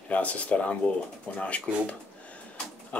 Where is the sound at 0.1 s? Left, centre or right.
Left.